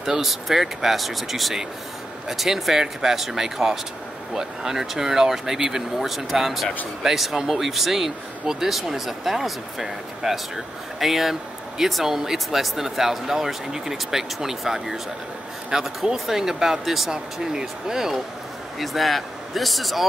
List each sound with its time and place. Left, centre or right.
0.0 s speech: centre
17.1 s speech: centre
18.8 s speech: centre